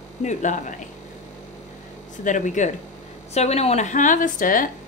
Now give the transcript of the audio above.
Newt larvae. So that'll be good. So when I want to harvest it,